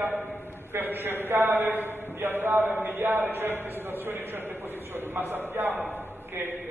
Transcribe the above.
Per cercare di andare a mediare certe situazioni e certe posizioni, ma sappiamo che